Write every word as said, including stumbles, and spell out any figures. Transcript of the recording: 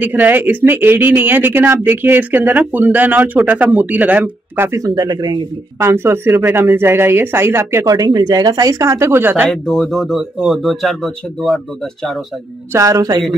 दिख रहा है, इसमें एडी नहीं है, लेकिन आप देखिए इसके अंदर ना कुंदन और छोटा सा मोती लगा है, काफी सुंदर लग रहे हैं ये भी। पाँच सौ अस्सी रुपए का मिल जाएगा ये। साइज आपके अकॉर्डिंग मिल जाएगा। साइज कहाँ तक हो जाता है? साइज दो दो दो ओ दो चार दो छह दो आठ दो दस, चारों साइज में। चारों साइज।